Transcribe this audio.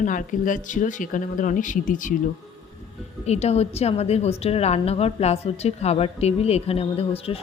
নারকেল গাছ ছিল, সেখানে আমাদের অনেক স্মৃতি ছিল। এটা হচ্ছে আমাদের হোস্টেলের রান্নাঘর প্লাস হচ্ছে খাবার টেবিল। এখানে আমাদের হোস্টেলের।